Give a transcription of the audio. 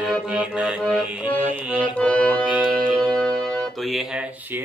भी नहीं होगी। तो ये है शेर।